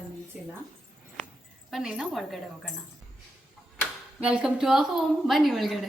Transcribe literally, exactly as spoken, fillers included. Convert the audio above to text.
ನಿಲ್ಸಿಲ್ಲ. ಬನ್ನಿ, ನಾವು ಒಳಗಡೆ ಹೋಗೋಣ. Welcome to our home. ಬನ್ನಿ ಒಳಗಡೆ.